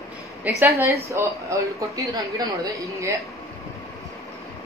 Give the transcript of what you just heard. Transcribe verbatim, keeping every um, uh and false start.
Exercise ಅವ್ರು ಕೊಟ್ಟಿದ್ರು, ನಾನು ವಿಡಿಯೋ ನೋಡಿದೆ ಹಿಂಗೆ.